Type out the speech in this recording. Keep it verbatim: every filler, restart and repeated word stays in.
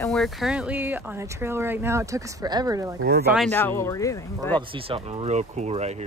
And we're currently on a trail right now. It took us forever to like We're about to see- find out what we're doing. We're about to see something real cool right here.